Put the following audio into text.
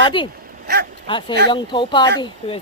Paddy. That's a young tall Paddy who is.